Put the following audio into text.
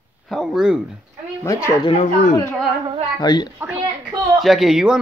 How rude. I mean, my children are rude. Are you, Jackie, are you on?